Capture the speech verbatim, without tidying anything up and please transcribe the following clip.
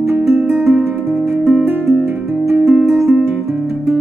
(no speech)